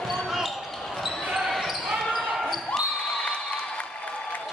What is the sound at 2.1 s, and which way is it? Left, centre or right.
Basketball bounce, centre.